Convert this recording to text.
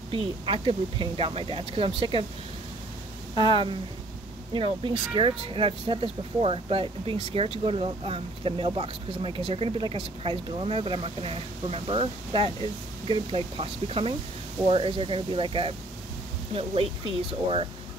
Be actively paying down my debts, because I'm sick of being scared, and I've said this before, but being scared to go to the mailbox because I'm like, is there going to be like a surprise bill in there that I'm not going to remember that is going to be like possibly coming, or is there going to be like a, late fees or